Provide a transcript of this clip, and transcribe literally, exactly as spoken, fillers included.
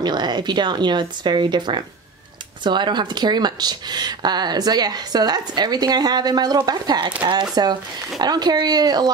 If you don't, you know, it's very different. So I don't have to carry much. Uh, so yeah, so that's everything I have in my little backpack. Uh, so I don't carry a lot.